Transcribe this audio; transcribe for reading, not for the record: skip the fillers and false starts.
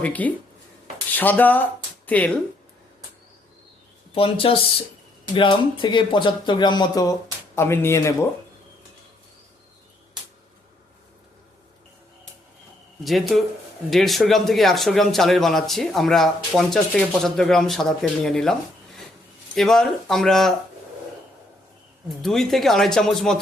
কি সাদা তেল 50 গ্রাম থেকে 75 গ্রাম মতো আমি নিয়ে নেব। যেহেতু 150 গ্রাম থেকে 100 গ্রাম চালের বানাচ্ছি, আমরা 50 থেকে 75 গ্রাম সাদা তেল নিয়ে নিলাম। এবার আমরা 2 থেকে 2.5 চামচ মতো।